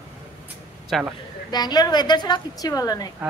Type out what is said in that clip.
ଚାଲ। ବାଙ୍ଗାଲୋର ୱେଦର ଛଡା କିଛି ଭଲ ନାହିଁ।